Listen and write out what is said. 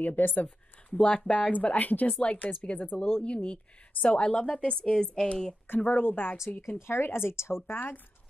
The abyss of black bags, but I just like this because it's a little unique. So I love that this is a convertible bag, so you can carry it as a tote bag.